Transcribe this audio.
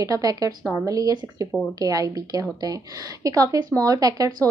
Data packets normally ये 64 KiB के होते हैं। ये काफ़ी स्मॉल पैकेट्स।